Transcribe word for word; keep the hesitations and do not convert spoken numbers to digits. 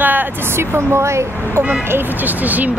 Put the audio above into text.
Uh, het is super mooi om hem eventjes te zien.